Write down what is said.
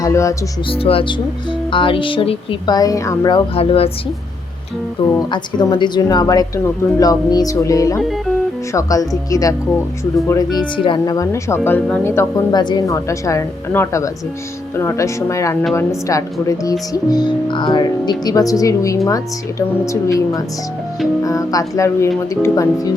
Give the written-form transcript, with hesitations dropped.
ভালো আছো, সুস্থ আছো, আর ঈশ্বরের কৃপায় আমরাও ভালো আছি। তো আজকে তোমাদের জন্য আবার একটা নতুন ব্লগ নিয়ে চলে এলাম। সকাল থেকে দেখো শুরু করে দিয়েছি রান্নাবান্না। সকাল মানে তখন বাজে 9টা, 9:30 বাজে। তো 9টার সময় রান্নাবান্না স্টার্ট করে দিয়েছি। আর দেখতেই পাচ্ছ যে রুই মাছ, এটা মনে হচ্ছে রুই মাছ, কাতলা রুইয়ের মধ্যে একটু কনফিউজ।